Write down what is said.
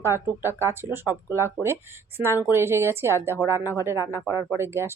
টুকটাক কাজ ছিল সবগুলা করে স্নান করে এসে গেছি। আর দেখো রান্নাঘরে রান্না করার পরে গ্যাস।